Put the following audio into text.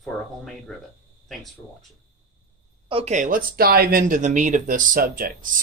for a homemade rivet. Thanks for watching. Okay, let's dive into the meat of this subject.